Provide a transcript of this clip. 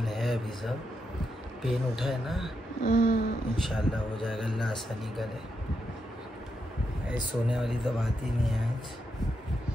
है अभी सब पेन उठा है ना, इंशाल्लाह हो जाएगा, अल्लाह आसानी करे। ऐ सोने वाली तो बात ही नहीं है आज।